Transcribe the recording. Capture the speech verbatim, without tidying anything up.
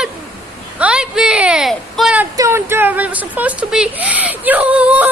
My bad, but I don't do it. It was supposed to be you.